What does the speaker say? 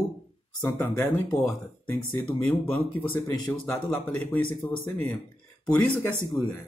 Santander, não importa. Tem que ser do mesmo banco que você preencheu os dados lá para ele reconhecer que foi você mesmo. Por isso que é seguro.